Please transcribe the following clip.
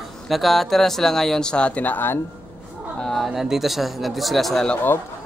Nakatira sila ngayon sa Tinaan. Nandito sila sa loob.